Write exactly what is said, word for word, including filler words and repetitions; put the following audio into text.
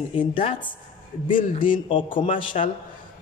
In that building or commercial.